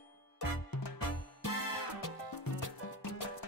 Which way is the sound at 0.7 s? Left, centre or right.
Left.